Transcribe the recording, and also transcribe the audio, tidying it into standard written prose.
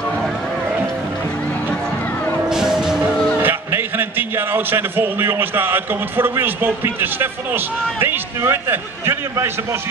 Ja, 9 en 10 jaar oud zijn de volgende jongens daar uitkomend voor de Wielsbo. Pieter Stefanos, Dees de Witte, Julian Bijsterbos.